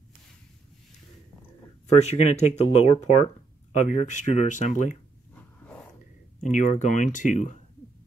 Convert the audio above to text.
First, you're going to take the lower part of your extruder assembly and you are going to